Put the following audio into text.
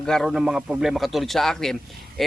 Nagkaroon ng mga problema katulad sa akin, eh,